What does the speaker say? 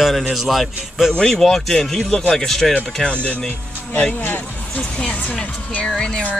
Done in his life. But when he walked in, he looked like a straight up accountant, didn't he? Yeah, like, his pants went up to here and they were.